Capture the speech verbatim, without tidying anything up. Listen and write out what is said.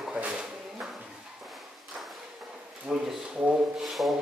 거예요. 이거 이제 소, 소.